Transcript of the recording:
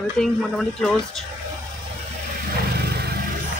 Everything মোটামুটি closed.